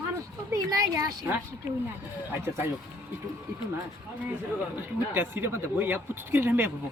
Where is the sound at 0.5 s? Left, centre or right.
Right.